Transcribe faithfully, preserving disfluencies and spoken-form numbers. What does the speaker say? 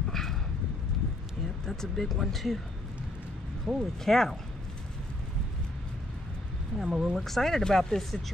Yep, that's a big one too. Holy cow. I'm a little excited about this situation.